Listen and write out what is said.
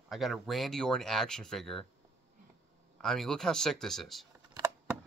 I got a Randy Orton action figure. I mean, look how sick this is.